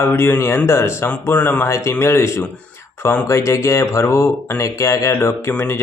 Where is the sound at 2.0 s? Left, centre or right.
Left.